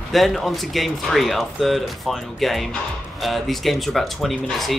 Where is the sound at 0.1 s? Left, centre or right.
Centre.